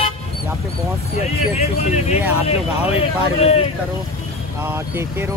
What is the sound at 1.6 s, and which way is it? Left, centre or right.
Speech, left.